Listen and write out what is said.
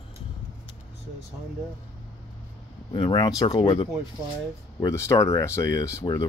It says Honda. In the round circle where the starter assay is, where the